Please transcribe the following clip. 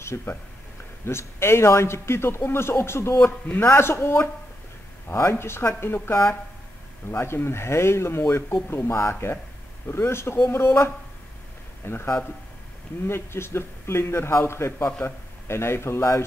Super. Dus één handje kietelt onder zijn oksel door, naar zijn oor. Handjes gaan in elkaar. Dan laat je hem een hele mooie koprol maken. Rustig omrollen. En dan gaat hij netjes de vlinderhoudgreep pakken. En even luisteren.